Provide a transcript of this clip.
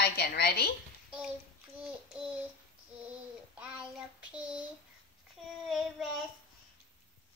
Again, ready? A B E G L P Q R S.